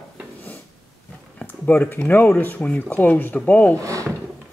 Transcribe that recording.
But if you notice, when you close the bolt,